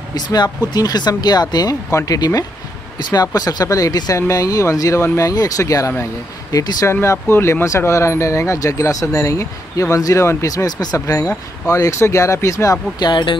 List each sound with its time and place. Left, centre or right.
0.3 s speech: left
3.6 s speech: left
5.2 s speech: left
6.5 s speech: left
6.9 s speech: left
7.6 s speech: left